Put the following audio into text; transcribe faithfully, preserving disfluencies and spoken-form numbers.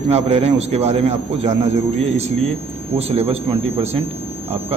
में आप रह रहे हैं उसके बारे में आपको जानना ज़रूरी है, इसलिए वो syllabus twenty percent आपका।